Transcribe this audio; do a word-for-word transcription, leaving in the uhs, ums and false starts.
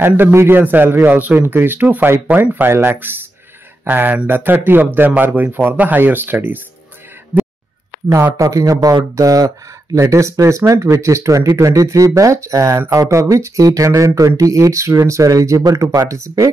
And the median salary also increased to five point five lakhs, and thirty of them are going for the higher studies. Now talking about the latest placement, which is twenty twenty-three batch, and out of which eight hundred twenty-eight students were eligible to participate.